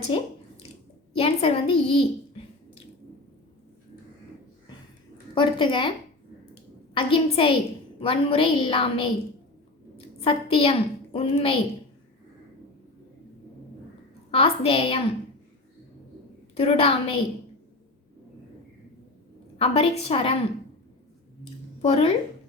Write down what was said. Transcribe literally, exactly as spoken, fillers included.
Answer வந்து இ. பொறுத்துக. அகிம்சை வன்முறை இல்லாமை. சத்தியம் உண்மை. ஆஸ்தேயம் திருடாமை. அபரிக்ஷரம் பொருள்.